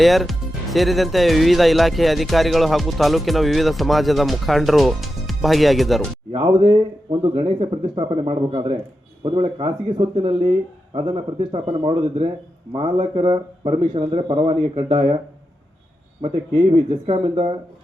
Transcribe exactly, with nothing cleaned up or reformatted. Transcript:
ಸೇರಿದಂತೆ ವಿವಿಧ ಇಲಾಖೆಯ ಅಧಿಕಾರಿಗಳು ಹಾಗೂ ತಾಲೂಕಿನ ವಿವಿಧ ಸಮಾಜದ ಮುಖಂಡರು ಭಾಗಿಯಾಗಿದ್ದರು. ಯಾವುದೇ ಒಂದು ಗಣೇಶ ಪ್ರತಿಷ್ಠಾಪನೆ ಮಾಡಬೇಕಾದ್ರೆ, ಒಂದು ವೇಳೆ ಖಾಸಗಿ ಸ್ವತ್ತಿನಲ್ಲಿ ಅದನ್ನು ಪ್ರತಿಷ್ಠಾಪನೆ ಮಾಡೋದಿದ್ರೆ ಮಾಲಕರ ಪರ್ಮಿಷನ್, ಅಂದರೆ ಪರವಾನಗಿ ಕಡ್ಡಾಯ. ಮತ್ತು ಕೆ ಬಿ ಜೆಸ್ಕಾಮಿಂದ.